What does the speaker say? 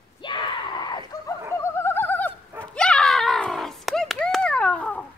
Yes! Yes! Good girl!